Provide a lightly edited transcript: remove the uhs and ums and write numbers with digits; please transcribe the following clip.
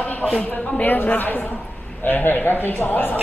Tuh, Beo 200. 係而家機場。